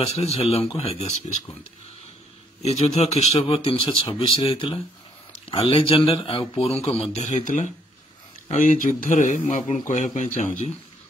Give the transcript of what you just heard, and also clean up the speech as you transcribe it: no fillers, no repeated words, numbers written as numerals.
ଭାଷାରେ ଝେଲମକୁ ହାଇଦାସ୍ପିସ୍ କୁହନ୍ତି। ଏ ଯୁଦ୍ଧ ଖ୍ରୀଷ୍ଟପୂର୍ବ 326ରେ ହେଇଥିଲା, ଆଲେକ୍ଜାଣ୍ଡାର ଆଉ ପୋରୁଙ୍କ ମଧ୍ୟରେ ହେଇଥିଲା। ଆଉ ଏ ଯୁଦ୍ଧରେ ମୁଁ ଆପଣଙ୍କୁ କହିବା ପାଇଁ ଚାହୁଁଛି।